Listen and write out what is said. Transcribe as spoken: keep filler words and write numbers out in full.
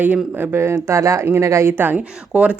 തല ഇങ്ങനെ കൈ താങ്ങി കുറച്ച്.